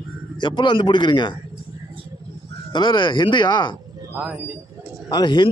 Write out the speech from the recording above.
எப்போல்லாம் வந்து பிடிக்கிறீங்க தலைவர்? ஹிந்தியா? ஹிந்தி. ஆனால் ஹிந்தி.